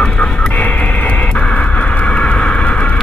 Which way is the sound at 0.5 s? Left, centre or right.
Left.